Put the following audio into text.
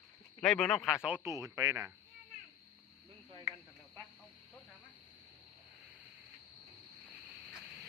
ไล่เบิ่งน้ำขาเสาตู้ขึ้นไปน่ะ มึงซอยกันเถอะแล้วปะเอาโทรศัพท์มา